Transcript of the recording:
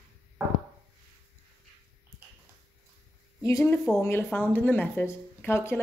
Using the formula found in the method, calculate